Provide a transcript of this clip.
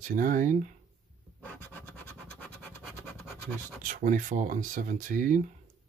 39. It's 24 and 17.